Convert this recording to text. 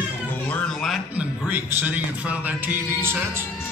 Will learn Latin and Greek sitting in front of their TV sets.